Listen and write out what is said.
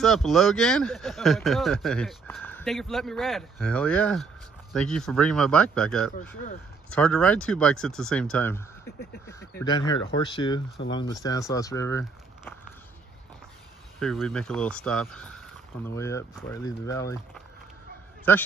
What's up, Logan? What's up? Thank you for letting me ride. Hell yeah. Thank you for bringing my bike back up. For sure. It's hard to ride two bikes at the same time. We're down here at Horseshoe along the Stanislaus River. Figured we'd make a little stop on the way up before I leave the valley. It's actually